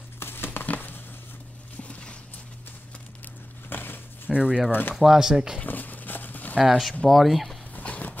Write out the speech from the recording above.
Here we have our classic ash body.